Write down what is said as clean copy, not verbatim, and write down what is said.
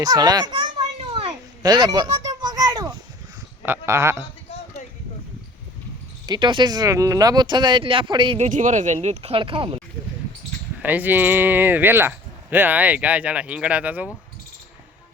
સણા હે. આ કીટોસિસ નાબૂદ થતા એટલે આ ફળી દૂધી વરે જાય ને દૂધ ખાણ ખાવા મને. અહીંથી વેલા હે આ ગાય જાણા હિંગડા તા જોવો.